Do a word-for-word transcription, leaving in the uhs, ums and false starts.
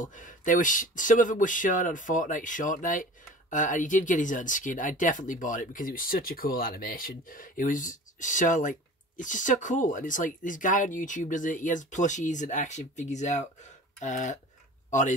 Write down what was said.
They were sh- some of them were shown on Fortnite Shortnite, uh, and he did get his own skin. I definitely bought it because it was such a cool animation. It was so, like, it's just so cool, and it's like this guy on YouTube does it. He has plushies and action figures out uh, on his.